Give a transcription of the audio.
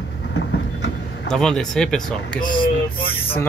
Nós vamos descer, pessoal, porque senão.